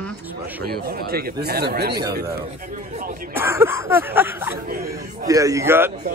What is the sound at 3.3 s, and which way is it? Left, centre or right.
Speech, centre.